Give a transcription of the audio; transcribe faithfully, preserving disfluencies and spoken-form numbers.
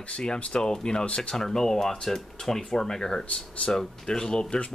See, I'm still, you know, six hundred milliwatts at twenty-four megahertz. So there's a little, there's